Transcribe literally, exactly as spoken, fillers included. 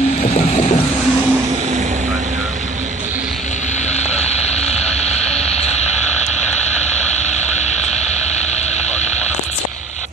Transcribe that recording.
Five zero.